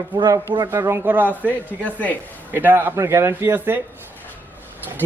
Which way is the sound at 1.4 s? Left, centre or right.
Left.